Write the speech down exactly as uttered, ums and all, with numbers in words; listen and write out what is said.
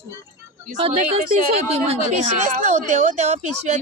पद्धतच तीच होती म्हणजे. पिशवेच नव्हते हो तेव्हा, पिशव्या.